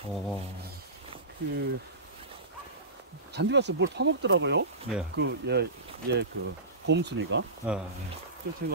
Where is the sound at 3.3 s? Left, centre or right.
Right.